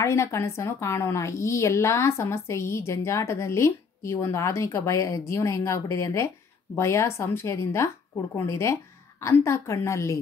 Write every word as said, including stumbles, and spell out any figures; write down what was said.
ನಾಳಿನ ಕನಸನ್ನು ಕಾಣೋಣ. ಈ ಎಲ್ಲ ಸಮಸ್ಯೆ, ಈ ಜಂಜಾಟದಲ್ಲಿ ಈ ಒಂದು ಆಧುನಿಕ ಭಯ ಜೀವನ ಹೆಂಗಾಗ್ಬಿಟ್ಟಿದೆ ಅಂದರೆ ಭಯ ಸಂಶಯದಿಂದ ಕೂಡ್ಕೊಂಡಿದೆ. ಅಂಥ ಕಣ್ಣಲ್ಲಿ.